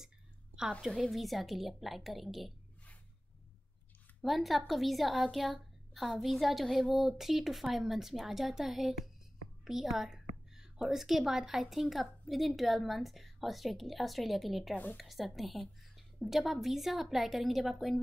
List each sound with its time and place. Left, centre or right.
0.8 s a woman's voice: centre
4.2 s a woman's voice: centre